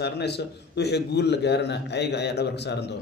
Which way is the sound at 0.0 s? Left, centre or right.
Left.